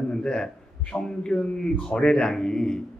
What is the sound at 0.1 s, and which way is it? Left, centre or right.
A man's voice, centre.